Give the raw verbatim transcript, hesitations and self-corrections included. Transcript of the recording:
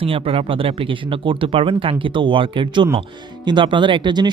আপনারা আপনাদের অ্যাপ্লিকেশনটা করতে পারবেন কাঙ্ক্ষিত ওয়ার্কের জন্য। কিন্তু আপনাদের একটা জিনিস।